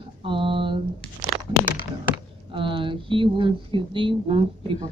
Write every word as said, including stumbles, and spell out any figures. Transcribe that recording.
Uh, painter. Uh, he was, his name was.